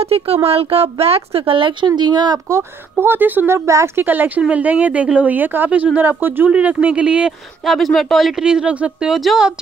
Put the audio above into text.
ही कमाल का बैग्स का कलेक्शन। जी हाँ, आपको बहुत ही सुंदर बैग्स के कलेक्शन मिल जाएंगे। देख लो भैया, काफी सुंदर आपको ज्वेलरी रखने के लिए आप इसमें टॉयलेटरीज रख सकते हो, जो आप।